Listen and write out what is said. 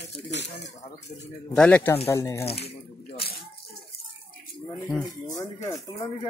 ডাইল একটা ডাল নেই। হ্যাঁ। তোমরা।